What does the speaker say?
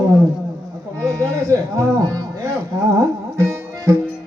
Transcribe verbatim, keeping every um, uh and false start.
આખો મલક જાણે છે. હા. એમ? હા.